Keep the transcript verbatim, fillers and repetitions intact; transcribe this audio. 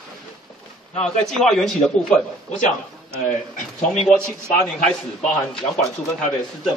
那在计划缘起的部分，我想，呃，从民国七十八年开始，包含阳管处跟台北市政。